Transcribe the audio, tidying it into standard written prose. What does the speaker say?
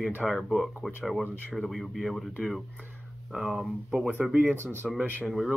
The entire book, which I wasn't sure that we would be able to do. But with obedience and submission, we